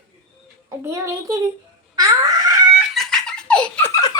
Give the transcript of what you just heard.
അത് വിളിച്ചത്. ആ.